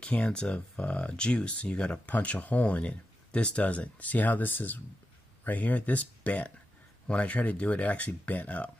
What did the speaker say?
Cans of juice, you got to punch a hole in it. This doesn't. See how this is right here? This bent. When I try to do it, it actually bent up.